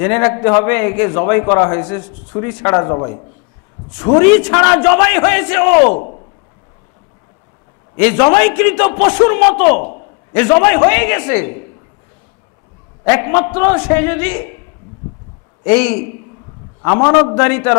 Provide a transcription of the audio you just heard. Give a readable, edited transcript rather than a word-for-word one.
জেনে রাখতে হবে, একে জবাই করা হয়েছে ছুরি ছাড়া জবাই, ছুরি ছাড়া জবাই হয়েছে। ও এ জবাইকৃত পশুর মতো এ জবাই হয়ে গেছে। একমাত্র সে যদি এই আমানতদারিতা।